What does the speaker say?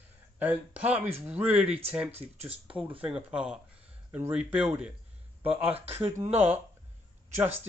And part of me is really tempted to just pull the thing apart and rebuild it, but I could not justify.